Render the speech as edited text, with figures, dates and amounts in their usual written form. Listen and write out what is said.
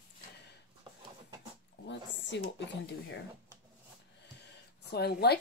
Let's see what we can do here. So I like